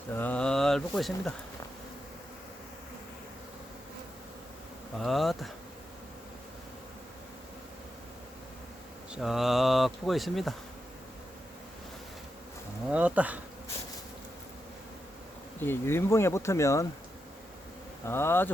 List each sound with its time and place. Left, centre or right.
0.1 s speech: centre
4.9 s speech: centre
9.1 s speech: centre
12.9 s bee: centre
15.6 s speech: centre
18.0 s speech: centre